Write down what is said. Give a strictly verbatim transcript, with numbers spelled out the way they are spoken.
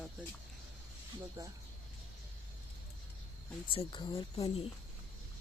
बघा, आमचं घर पण आहे.